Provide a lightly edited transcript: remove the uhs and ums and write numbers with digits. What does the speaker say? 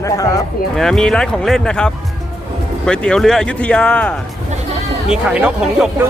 นะครับมีร้านของเล่นนะครับ ก๋วยเตี๋ยวเรืออยุธยา มีขายนกหงส์หยกด้